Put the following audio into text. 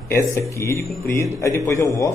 Essa aqui de comprido, aí depois eu volto.